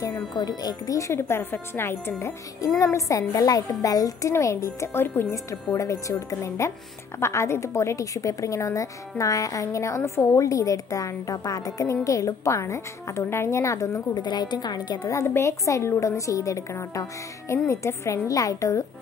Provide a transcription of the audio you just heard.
നമുക്കൊരു ഏകദേശം ഒരു പെർഫെക്ഷൻ ആയിട്ടുണ്ട്. ഇനി നമ്മൾ സെൻട്രലായിട്ട് ബെൽറ്റിന് വേണ്ടിയിട്ട് ഒരു കുഞ്ഞ് സ്ട്രിപ്പ് കൂടെ വെച്ച് കൊടുക്കുന്നുണ്ട്. അപ്പോൾ അത് ഇതുപോലെ ടിഷ്യൂ പേപ്പർ ഇങ്ങനെ ഒന്ന് ഫോൾഡ് ചെയ്തെടുത്തതാണ് കേട്ടോ. അപ്പോൾ അതൊക്കെ നിങ്ങൾക്ക് എളുപ്പമാണ്, അതുകൊണ്ടാണ് ഞാൻ അതൊന്നും കൂടുതലായിട്ടും കാണിക്കാത്തത്. അത് ബാക്ക് സൈഡിലൂടെ ഒന്ന് ചെയ്തെടുക്കണം കേട്ടോ. എന്നിട്ട് ഫ്രണ്ടിലായിട്ടൊരു